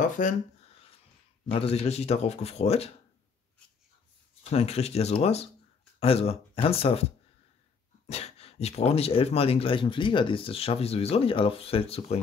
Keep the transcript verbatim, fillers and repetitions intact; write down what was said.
Fan. Dann hat er sich richtig darauf gefreut. Und dann kriegt er sowas. Also, ernsthaft. Ich brauche nicht elfmal den gleichen Flieger. Das, das schaffe ich sowieso nicht, alle aufs Feld zu bringen.